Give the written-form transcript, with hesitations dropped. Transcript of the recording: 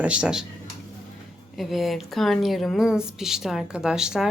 Arkadaşlar. Evet, karnıyarığımız pişti arkadaşlar.